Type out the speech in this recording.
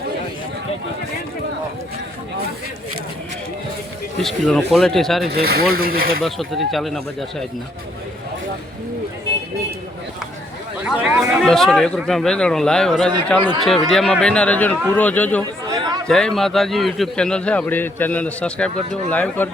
20 કિલોનો ક્વોલિટી સારી છે. ગોળ ડુંગળી છે. 230-40ના બજાર છે આજના. 201 રૂપિયામાં વેચાણો. લાઈવ હરાજી ચાલુ જ છે. વિડીયામાં બન્યા રહેજો ને પૂરો જોજો. જય માતાજી યુટ્યુબ ચેનલ છે આપણી. ચેનલને સબસ્ક્રાઈબ કરજો, લાઈવ કરજો.